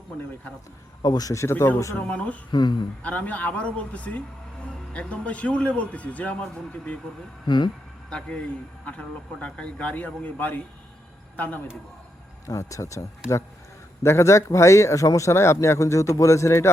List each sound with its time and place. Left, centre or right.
1.0 s a man's voice: left
1.3 s speech: left
2.0 s a man's voice: centre
2.5 s speech: left
3.0 s a man's voice: centre
7.4 s speech: left
8.1 s a man's voice: centre
12.5 s speech: left